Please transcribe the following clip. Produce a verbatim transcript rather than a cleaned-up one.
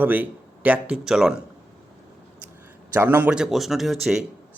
হবে ট্যাকটিক চলন। চার নম্বর যে প্রশ্নটি হচ্ছে।